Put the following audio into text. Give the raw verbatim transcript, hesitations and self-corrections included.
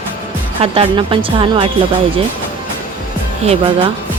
हाताळणं पण छान वाटलं पाहिजे. हे बघा.